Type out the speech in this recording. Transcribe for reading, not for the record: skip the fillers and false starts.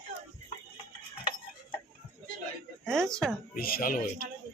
বুঝেছো? বিশাল ওয়েট।